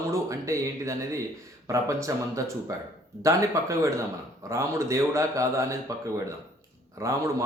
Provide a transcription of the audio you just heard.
రాముడు అంటే ఏంటిది అనేది ప్రపంచమంతా చూపాడు. దాన్ని పక్కకు పెడదాం మనం. రాముడు దేవుడా కాదా అనేది పక్కకు పెడదాం. రాముడు.